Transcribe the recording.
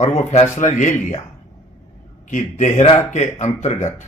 और वो फैसला ये लिया कि देहरा के अंतर्गत।